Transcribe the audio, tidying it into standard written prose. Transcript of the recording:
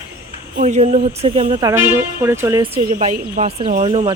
ওই জন্য হচ্ছে কি আমরা তাড়াহুড়ো করে চলে এসেছি। ওই যে বাসের হর্নও।